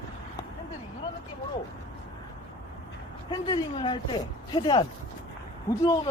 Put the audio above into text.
핸들링 이런 느낌으로 핸들링을 할 때 최대한 부드러우면.